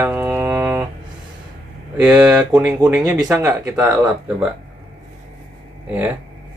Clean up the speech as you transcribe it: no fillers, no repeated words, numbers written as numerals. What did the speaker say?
Yang ya kuning-kuningnya bisa nggak kita lap coba ya.